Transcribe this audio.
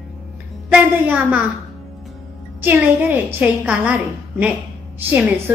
သံသရာမှာ ကျင်လည်ခဲ့တဲ့ချိန်ကာလတွေနဲ့ယှဉ်မယ်ဆို